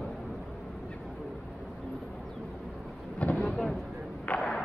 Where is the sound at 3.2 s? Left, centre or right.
Left.